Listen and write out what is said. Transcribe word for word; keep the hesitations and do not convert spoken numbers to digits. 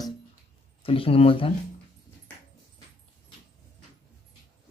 तो लिखेंगे मूलधन।